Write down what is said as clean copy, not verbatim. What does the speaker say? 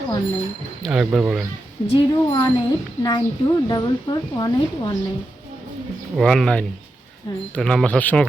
19। আরেকবার বলেন। 01892441819। 19। হ্যাঁ। তো নাম্বার সবসময়।